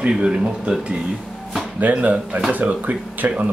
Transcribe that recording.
We will remove 30. Then I just have a quick check on the